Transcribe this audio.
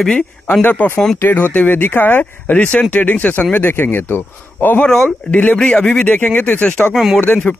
भी under perform trade होते हुए दिखा है recent trading session में देखेंगे तो। ओवरऑल डिलीवरी अभी भी देखेंगे तो इस स्टॉक में मोर देन 50।